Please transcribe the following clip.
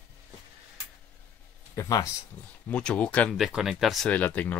Es más, muchos buscan desconectarse de la tecnología.